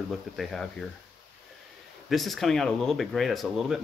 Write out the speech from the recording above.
Look that they have here. This is coming out a little bit gray. That's a little bit